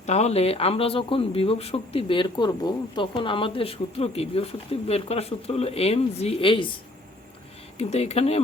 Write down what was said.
তাহলে আমরা যখন বিভব শক্তি বের করব তখন আমাদের সূত্র কি? বিভব শক্তি বের করার সূত্র হলো mgh, কিন্তু এখানে।